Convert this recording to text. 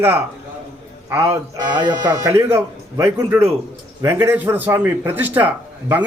ఆ యొక్క కలియుగ వైకుంఠుడు వెంకటేశ్వర స్వామి ప్రతిష్ట.